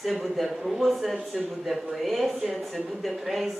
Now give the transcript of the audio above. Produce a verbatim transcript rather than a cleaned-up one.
Це буде проза, це буде поезія, це буде краєзнавство.